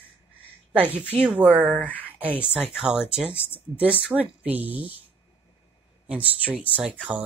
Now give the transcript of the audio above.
Like if you were a psychologist, this would be in street psychology.